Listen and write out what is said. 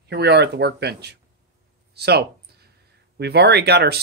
Here we are at the workbench. So we've already got our